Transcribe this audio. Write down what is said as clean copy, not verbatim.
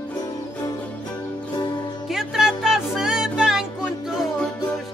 Que trata-se bem com todos.